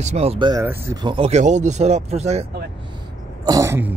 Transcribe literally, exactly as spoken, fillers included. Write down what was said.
It smells bad. I see. Okay, hold this hood up for a second. Okay.